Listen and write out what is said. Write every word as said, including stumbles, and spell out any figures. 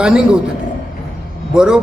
Planning होतं ते बरोबर.